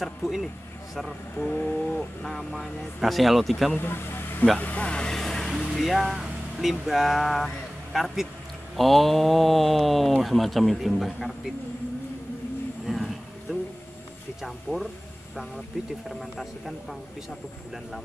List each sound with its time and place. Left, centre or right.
0.0 s speech: centre
1.3 s a sound: left
2.2 s speech: centre
3.7 s speech: left
4.6 s speech: left; by 11.5 s centre
12.8 s a sound: centre
14.4 s speech: centre
16.1 s speech: centre